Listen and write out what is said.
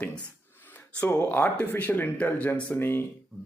things. So artificial ఇంటెలిజెన్స్ని